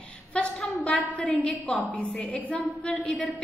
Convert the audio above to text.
First हम बात करेंगे कॉपी से। एग्जाम्पल इधर।